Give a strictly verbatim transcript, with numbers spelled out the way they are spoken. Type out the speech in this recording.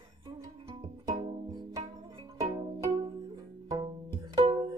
(no speech)